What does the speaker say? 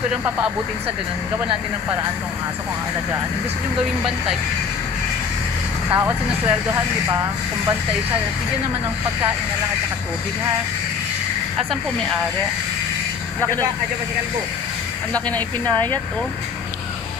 Pero ang papaabutin sa ganun, gawa natin ng paraan ng aso kung aalagaan. Gusto niyong gawing bantay. Tao sinasweldohan, di ba? Kung bantay siya, bigyan naman ng pagkain na lang at saka tubig, ha? Asan po may-ari? Laki na, Aja ba si Kalbo? Ang laki ng ipinayat, oh.